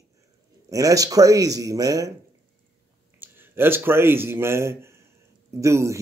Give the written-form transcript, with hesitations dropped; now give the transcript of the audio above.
And that's crazy, man. That's crazy, man. Dude,